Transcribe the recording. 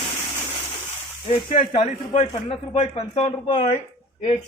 140 रुपये, 50 रुपये, 55 रुपये, एक.